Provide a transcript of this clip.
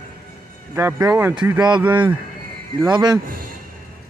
Got built in 2011.